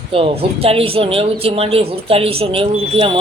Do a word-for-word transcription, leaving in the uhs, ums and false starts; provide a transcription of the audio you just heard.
તો સુડતાલીસો નેવુંથી માંડી સુડતાલીસો નેવું રૂપિયા.